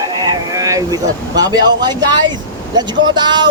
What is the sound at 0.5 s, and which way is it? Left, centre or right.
Speech, centre.